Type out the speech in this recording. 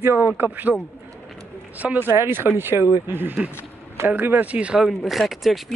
Die al een kapsalon. Sam wil zijn herries gewoon niet showen. En Ruben is gewoon een gekke Turks.